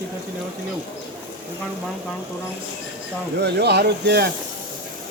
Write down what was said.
88, 89, 90, 91, 92, 93, 94, 93. જો જો, સારું જ છે.